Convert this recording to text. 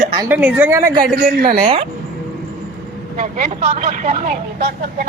అంటే నిజంగానే గడ్డి తింటున్నానే. గడ్డి.